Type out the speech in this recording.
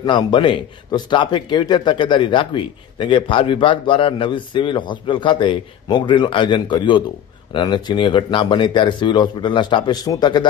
ઘટના બને તો સ્ટાફે કેવી રીતે તકેદારી રાખવી તે અંગે ફાયર વિભાગ દ્વારા નવી સિવિલ હોસ્પિટલ ખાતે મોકડ્રીલનું આયોજન કર્યું હતું અને અનિચ્છનીય ઘટના બને ત્યારે સિવિલ હોસ્પિટલના સ્ટાફે શું તકેદારી.